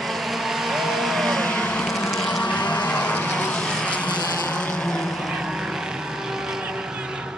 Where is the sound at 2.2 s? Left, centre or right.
Centre.